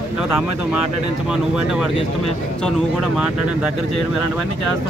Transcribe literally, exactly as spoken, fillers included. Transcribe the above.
లేకపోతే అమ్మాయితో మాట్లాడించమా, నువ్వంటే వాడికి ఇష్టమే, సో నువ్వు కూడా మాట్లాడని దగ్గర చేయడం, ఇలాంటివన్నీ చేస్తూ.